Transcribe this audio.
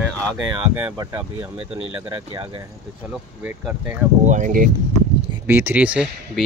आ गए, आ गए, बट अभी हमें तो नहीं लग रहा कि आ गए हैं। तो चलो वेट करते हैं, वो आएंगे B3 से।